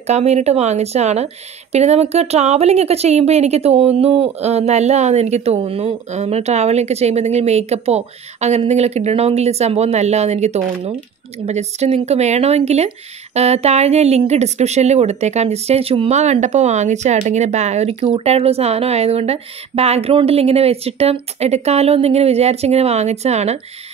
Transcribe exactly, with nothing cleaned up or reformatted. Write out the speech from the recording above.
വെക്കാൻ വേണ്ടിയിട്ട് വാങ്ങിച്ചതാണ്. പിന്നെ നമുക്ക് ട്രാവലിംഗ് ഒക്കെ ചെയ്യുമ്പോൾ എനിക്ക് തോന്നുന്നു നല്ലതാണെന്ന് എനിക്ക് തോന്നുന്നു. നമ്മൾ ട്രാവലിംഗ് ഒക്കെ ചെയ്യുമ്പോൾ എന്തെങ്കിലും മേക്കപ്പോ അങ്ങനെ എന്തെങ്കിലുമൊക്കെ ഇടണമെങ്കിൽ സംഭവം നല്ലതാണെന്ന് എനിക്ക് തോന്നുന്നു. അപ്പോൾ ജസ്റ്റ് നിങ്ങൾക്ക് വേണമെങ്കിൽ താഴെ ഞാൻ ലിങ്ക് ഡിസ്ക്രിപ്ഷനിൽ കൊടുത്തേക്കാം. ജസ്റ്റ് ഞാൻ ചുമ്മാ കണ്ടപ്പോൾ വാങ്ങിച്ചതായിട്ട് ഇങ്ങനെ ബാ ഒരു ക്യൂട്ടായിട്ടുള്ള സാധനം ആയതുകൊണ്ട് ബാക്ക്ഗ്രൗണ്ടിൽ ഇങ്ങനെ വെച്ചിട്ട് എടുക്കാമല്ലോ എന്നിങ്ങനെ വിചാരിച്ചിങ്ങനെ വാങ്ങിച്ചതാണ്.